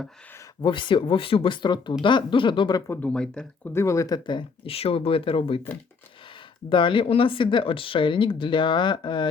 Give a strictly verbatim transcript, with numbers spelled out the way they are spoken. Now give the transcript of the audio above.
во всю, во всю быстроту. Да? Дуже добре подумайте, куди ви летите і що ви будете робити. Далі у нас іде отшельник для е,